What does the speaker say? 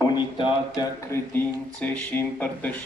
Unitatea credinței și împărtășirea.